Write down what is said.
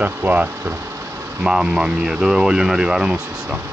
4. Mamma mia, dove vogliono arrivare non si sa.